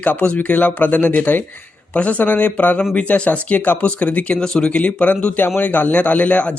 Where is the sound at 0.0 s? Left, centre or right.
Left.